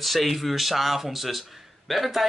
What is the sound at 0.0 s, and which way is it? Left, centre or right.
Speech, centre.